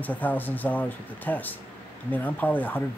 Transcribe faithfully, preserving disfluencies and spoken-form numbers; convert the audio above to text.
Of thousands of dollars worth of tests. I mean, I'm probably a hundred.